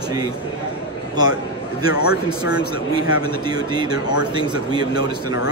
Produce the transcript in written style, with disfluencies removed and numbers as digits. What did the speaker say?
But there are concerns that we have in the DoD. There are things that we have noticed in our